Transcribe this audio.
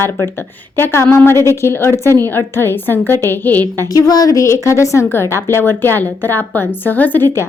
पडतं. त्या कामामध्ये देखील अडचणी, अडथळे, संकटे हे येत नाही किंवा अगदी एखादं संकट आपल्यावरती आलं तर आपण सहजरित्या.